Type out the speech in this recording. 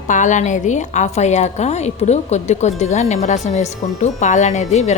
పాలు అనేది ఆఫ్ అయ్యాక ఇప్పుడు కొద్ది కొద్దిగా నిమ్మరసం వేసుకుంటూ పాలు అనేది.